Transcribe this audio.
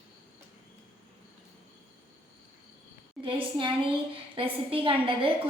Guys, ഞാൻ ഈ recipe കണ്ടത്.